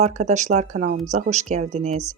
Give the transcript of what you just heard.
Arkadaşlar, kanalımıza hoş geldiniz.